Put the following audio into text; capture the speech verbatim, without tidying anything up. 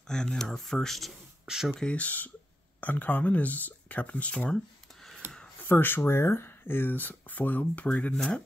And then our first showcase uncommon is Captain Storm. First rare is foil Braided Net.